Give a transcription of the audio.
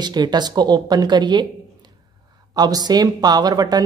Status को open करिए। अब same power button.